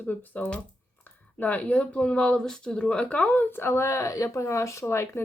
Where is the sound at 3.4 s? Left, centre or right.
Left.